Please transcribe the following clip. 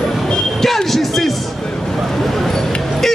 Quelle justice?